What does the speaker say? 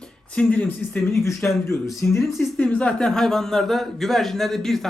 Sindirim sistemini güçlendiriyordur. Sindirim sistemi zaten hayvanlarda, güvercinlerde bir tane.